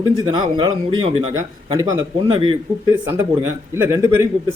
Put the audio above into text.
முடிஞ்சதுன்னா உங்களால் முடியும் அப்படின்னாக்கா கண்டிப்பாக அந்த பொண்ணை கூப்பிட்டு சண்டை போடுங்க. இல்லை ரெண்டு பேரையும் கூப்பிட்டு.